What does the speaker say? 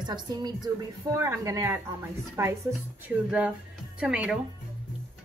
Have seen me do before, I'm gonna add all my spices to the tomato.